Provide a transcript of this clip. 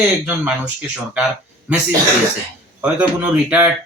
একজন মানুষকে সরকার মেসেজ দিয়েছে, হয়তো কোনো রিটায়ার্ড।